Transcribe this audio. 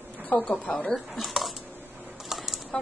Cocoa powder.